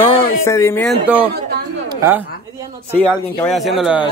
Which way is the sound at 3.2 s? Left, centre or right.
Centre.